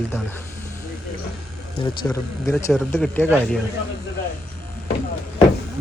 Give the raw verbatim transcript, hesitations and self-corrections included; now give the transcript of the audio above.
വലുതാണ്. ഇതിനെ ചെറു ഇതിനെ ചെറുത് കിട്ടിയ കാര്യമാണ്.